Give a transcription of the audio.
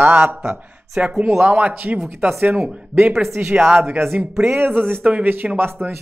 Você acumular um ativo que está sendo bem prestigiado, que as empresas estão investindo bastante.